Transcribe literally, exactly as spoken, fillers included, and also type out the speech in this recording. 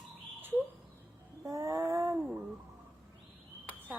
ชุ นั่น